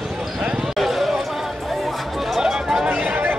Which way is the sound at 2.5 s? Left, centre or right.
Centre.